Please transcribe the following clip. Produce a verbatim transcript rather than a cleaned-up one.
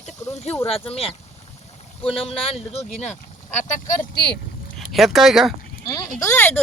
तिकडून हिवराचं म्या पूनमनं आणलं दोघीनं, आता करते. ह्यात काय का? हं, दूध आहे दूध.